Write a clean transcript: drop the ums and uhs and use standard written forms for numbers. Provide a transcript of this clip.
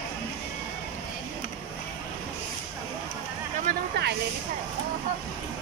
แล้วมันต้องจ่ายเลยไม่ใช่เหรอ?